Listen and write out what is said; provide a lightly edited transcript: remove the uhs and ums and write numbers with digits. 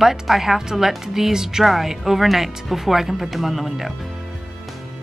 But I have to let these dry overnight before I can put them on the window.